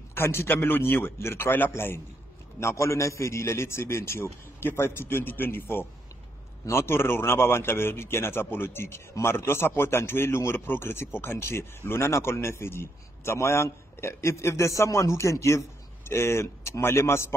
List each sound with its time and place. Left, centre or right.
0.1 s speech: left